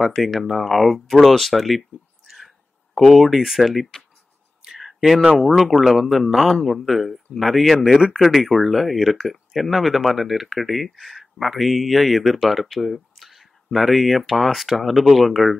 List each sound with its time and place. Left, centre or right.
0.0 s speech: centre
3.0 s speech: centre
4.6 s a sound: centre
5.3 s speech: centre